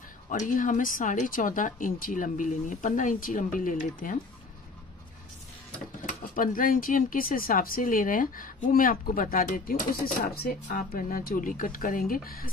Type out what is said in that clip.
और ये हमें 14.5 इंची लंबी लेनी है, 15 इंची लंबी ले लेते हैं हम। और 15 इंची हम किस हिसाब से ले रहे हैं वो मैं आपको बता देती हूँ, उस हिसाब से आप है ना चोली कट करेंगे।